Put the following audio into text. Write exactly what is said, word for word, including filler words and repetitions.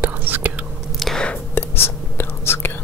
Tascam, this Tascam.